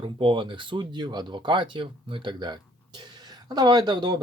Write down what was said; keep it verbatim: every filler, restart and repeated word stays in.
Корумпованих суддів, адвокатів, ну і так далі. А давайте добре.